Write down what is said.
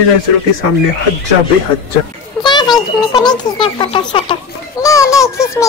नजरों के सामने हज्जा बेहज्जा। जा भाई, मेरे को नहीं खींचना फोटो शोटो। ले ले खींच।